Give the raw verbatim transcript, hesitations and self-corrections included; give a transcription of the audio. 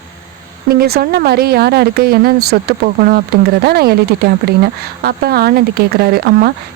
நீங்கள் சொன்ன மாதிரி யார் யாருக்கு என்ன சொத்து போகணும் அப்படிங்கிறத நான் எழுதிட்டேன் அப்படின்னு. அப்போ ஆனந்த் கேட்குறாரு, அம்மா.